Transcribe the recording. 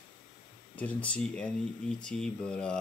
Didn't see any ET, but